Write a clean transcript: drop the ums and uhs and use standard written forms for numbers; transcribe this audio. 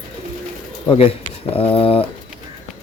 Okay.